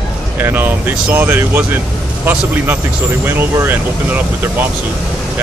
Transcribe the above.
And they saw that it wasn't possibly nothing, so they went over and opened it up with their bomb suit.